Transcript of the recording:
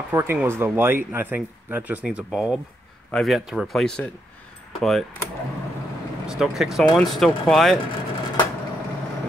Working was the light, and I think that just needs a bulb. I've yet to replace it, but still kicks on, still quiet.